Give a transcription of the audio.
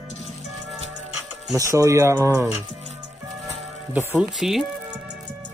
I'm gonna show you the fruit tea.